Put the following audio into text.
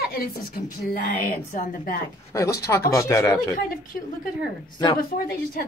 And it says compliance on the back. All right, let's talk about that outfit. She's really kind of cute. Look at her. So before they just had